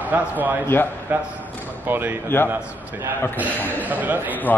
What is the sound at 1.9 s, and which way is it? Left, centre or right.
Speech, right.